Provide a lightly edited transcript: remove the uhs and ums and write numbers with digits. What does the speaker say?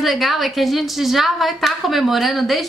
O legal é que a gente já vai estar comemorando desde